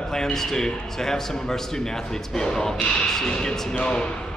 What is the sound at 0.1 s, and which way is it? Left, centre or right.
A man's voice, centre.